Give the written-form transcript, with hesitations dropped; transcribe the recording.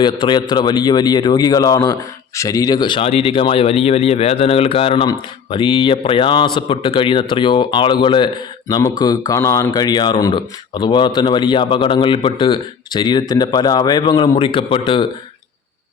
എത്രയെത്ര വലിയ വലിയ രോഗികളാണ് ശാരീരികമായ വലിയ വലിയ വേദനകൾ കാരണം വലിയ പ്രയാസപ്പെട്ട് കഴിയുന്ന എത്രയോ ആളുകളെ നമുക്ക് കാണാൻ കഴിയാറുണ്ട്. അതുപോലെ തന്നെ വലിയ അപകടങ്ങളിൽപ്പെട്ട് ശരീരത്തിൻ്റെ പല അവയവങ്ങളും മുറിക്കപ്പെട്ട്.